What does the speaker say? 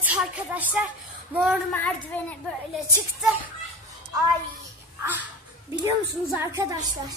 Arkadaşlar, mor merdivene böyle çıktım. Ay, ah, biliyor musunuz arkadaşlar?